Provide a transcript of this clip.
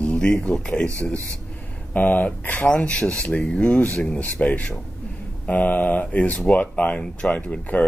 Legal cases, consciously using the spatial is what I'm trying to encourage.